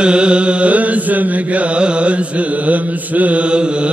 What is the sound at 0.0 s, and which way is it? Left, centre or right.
Carnatic music, right.